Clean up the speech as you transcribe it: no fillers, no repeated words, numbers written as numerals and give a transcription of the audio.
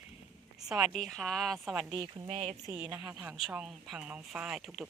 สวัสดีค่ะ สวัสดีคุณแม่ FC นะคะ ทางช่องพังน้องฝ้ายทุกๆ